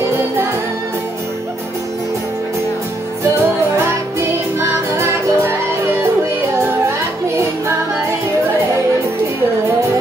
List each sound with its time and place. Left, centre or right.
3.7 s music: right